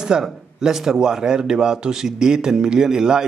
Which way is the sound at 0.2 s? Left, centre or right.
Centre.